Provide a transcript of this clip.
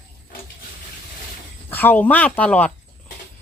เข้ามาตลอด